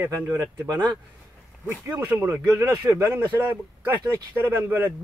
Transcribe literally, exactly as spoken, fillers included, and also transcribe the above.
Efendi öğretti bana. Bu istiyor musun bunu? Gözüne sür. Benim mesela kaç tane kişilere ben böyle.